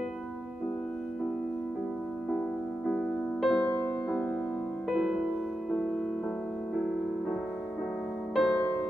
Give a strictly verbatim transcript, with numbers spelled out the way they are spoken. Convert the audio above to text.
(no speech)